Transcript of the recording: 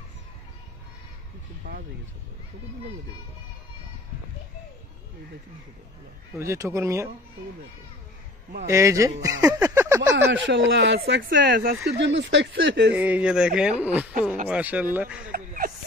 ওই যে ঠোকর মিয়া, এই যে মাশাআল্লাহ সাকসেস, আজকের জন্য সাকসেস। এই যে দেখেন মাশাআল্লাহ।